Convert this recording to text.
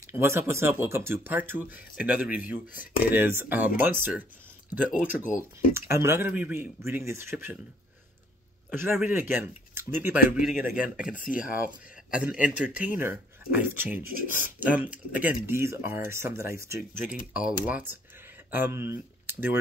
What's up, what's up? Welcome to part 2, another review. It is Monster, the Ultra Gold. I'm not going to be reading the description. Or should I read it again? Maybe by reading it again, I can see how, as an entertainer, I've changed. Again, these are some that I've drinking a lot. They were